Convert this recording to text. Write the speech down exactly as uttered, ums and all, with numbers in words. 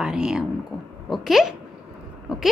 रहे हैं उनको। ओके। ओके।